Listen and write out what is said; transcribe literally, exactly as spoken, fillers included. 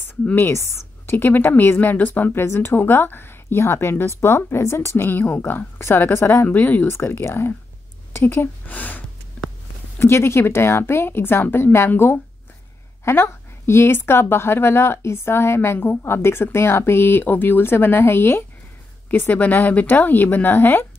मेज, ठीक है बेटा, मेज में एंडोस्पर्म प्रेजेंट होगा, यहाँ पे एंडोस्पर्म प्रेजेंट नहीं होगा, सारा का सारा एम्ब्रियो यूज कर गया है, ठीक है। ये देखिए बेटा यहाँ पे एग्जाम्पल मैंगो है ना, ये इसका बाहर वाला हिस्सा है मैंगो, आप देख सकते हैं यहाँ पे ये ओव्यूल से बना है, ये किससे बना है बेटा, ये बना है।